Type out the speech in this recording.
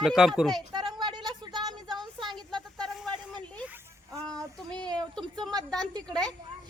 आपलं काम करून. तरंगवाडीला सुद्धा आम्ही जाऊन सांगितलं तर तरंगवाडी म्हणली तुम्ही तुमचं मतदान तिकडे.